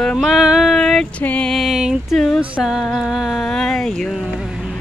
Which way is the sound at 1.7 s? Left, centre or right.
Centre.